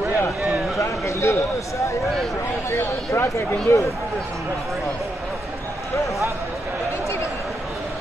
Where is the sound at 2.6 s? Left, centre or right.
Left.